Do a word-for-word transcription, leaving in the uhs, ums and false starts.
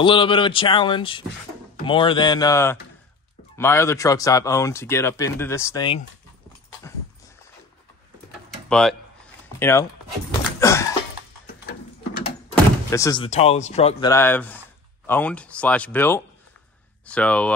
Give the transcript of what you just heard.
A little bit of a challenge, more than uh, my other trucks I've owned to get up into this thing. But, you know, this is the tallest truck that I've owned slash built. So,